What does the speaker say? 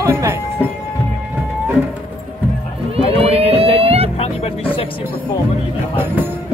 Mate? I don't want to inundate you because apparently you better be sexy and perform. Let me give you a hug.